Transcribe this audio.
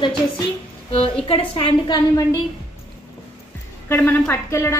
వచ్చేసి ఇక్కడ స్టాండ్ కానివ్వండి, ఇక్కడ మనం పట్టుకెళ్ళడానికి.